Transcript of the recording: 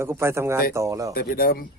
แล้วก็ไปทำงานต่อแล้ว แต่ពីដើម។